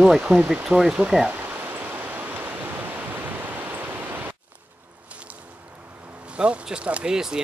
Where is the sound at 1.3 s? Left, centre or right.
Right.